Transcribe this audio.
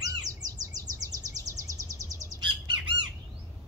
(no speech)